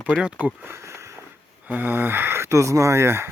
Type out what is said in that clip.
Порядку. Хто знає.